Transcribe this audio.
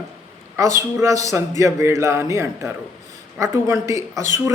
అసుర సంధ్య వేళ అని అంటారు. అటువంటి అసుర